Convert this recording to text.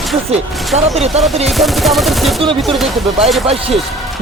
আসতেছে, তাড়াতাড়ি তাড়াতাড়ি এখান থেকে আমাদের সেফ জোনের ভিতরে যেতে হবে। বাইরে বাইরে শেষ।